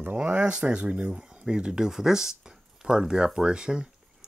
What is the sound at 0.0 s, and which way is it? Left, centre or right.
Speech, right.